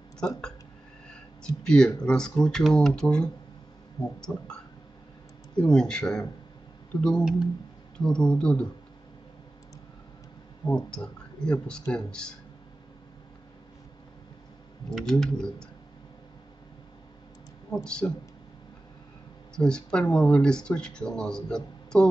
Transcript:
Так. Теперь раскручиваем тоже. Вот так. И уменьшаем. Тудум, туду-дуду. Вот так. И опускаем вниз. G, Z. Вот все. То есть пальмовые листочки у нас готовы.